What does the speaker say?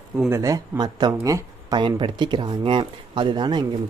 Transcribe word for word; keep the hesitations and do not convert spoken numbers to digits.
உங்களை மற்றவங்க பயன்படுத்திக்கிறாங்க. அதுதானே இங்கே.